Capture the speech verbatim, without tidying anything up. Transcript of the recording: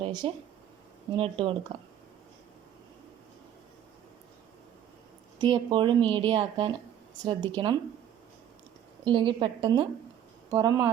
കുറേശ്ശെ ഇങ്ങനെ ഇട്ട് കൊടുക്കാം. തീ എപ്പോഴും മീഡിയം ആക്കാൻ ശ്രദ്ധിക്കണം, ഇല്ലെങ്കിൽ പെട്ടെന്ന് പുറം.